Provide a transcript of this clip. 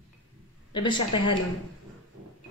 غير باش يعطيها لون.